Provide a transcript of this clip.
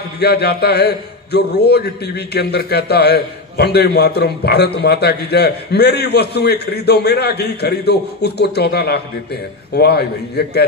दिया जाता है जो रोज टीवी के अंदर कहता है वंदे मातरम, भारत माता की जय, मेरी वस्तुएं खरीदो, मेरा घी खरीदो, उसको 14 लाख देते हैं। वाह भाई, ये।